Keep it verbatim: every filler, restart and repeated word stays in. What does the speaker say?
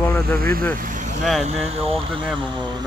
Vole da vide. Ne, ne, ovde nemamo.